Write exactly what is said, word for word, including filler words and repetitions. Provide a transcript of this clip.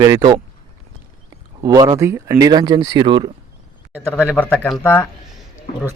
ನೆರವೇರಿತು. ವರದಿ ನಿರಂಜನ್ ಸಿರೂರ್. ಕ್ಷೇತ್ರದಲ್ಲಿ ಬರ್ತಕ್ಕಂಥ.